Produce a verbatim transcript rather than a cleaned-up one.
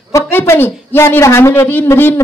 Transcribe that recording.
पक्कै पनि यहाँनिर हामीले ऋण ऋण।